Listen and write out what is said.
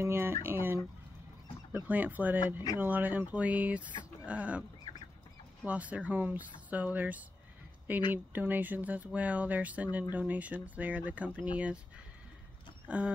And the plant flooded, and a lot of employees lost their homes, so they need donations as well. They're sending donations there, the company is.